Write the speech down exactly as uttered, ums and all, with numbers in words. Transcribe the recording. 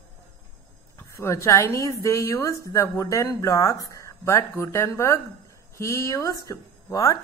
Chinese, they used the wooden blocks, but Gutenberg, he used what?